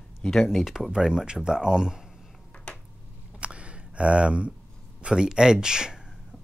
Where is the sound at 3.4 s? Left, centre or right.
Right.